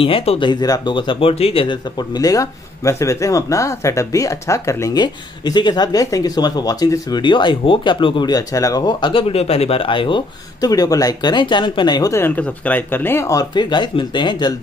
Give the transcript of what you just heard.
है, तो धीरे धीरे आप लोगों का सपोर्ट चाहिए, जैसे सपोर्ट मिलेगा वैसे वैसे हम अपना सेटअप भी अच्छा कर लेंगे। इसी के साथ guys thank you so much for watching this video. I hope कि आप लोगों को वीडियो अच्छा लगा हो। अगर वीडियो पहली बार आए हो तो वीडियो को लाइक करें, चैनल पर नए हो तो चैनल को सब्सक्राइब कर लें और फिर गाइस मिलते हैं जल्द।